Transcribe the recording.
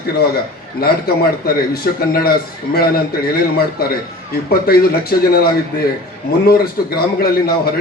ಇರುವಾಗ ನಾಟಕ ಮಾಡ್ತಾರೆ, ವಿಶ್ವ ಕನ್ನಡ ಸಮ್ಮೇಳನ ಅಂತೇಳಿ ಎಲ್ಲೆಲ್ಲಿ ಮಾಡ್ತಾರೆ. 25 ಲಕ್ಷ ಜನ ನಾವಿದ್ದೇವೆ. 300ರಷ್ಟು ಗ್ರಾಮಗಳಲ್ಲಿ ನಾವು.